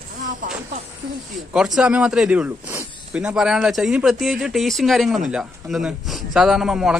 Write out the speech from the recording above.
കുറച്ച് സമയം മാത്രമേ എരിവുള്ളൂ. പിന്നെ പറയാനുള്ള വെച്ചാൽ ഇനി പ്രത്യേകിച്ച് ടേസ്റ്റും കാര്യങ്ങളൊന്നുമില്ല. എന്തെന്ന് സാധാരണ മുളക്.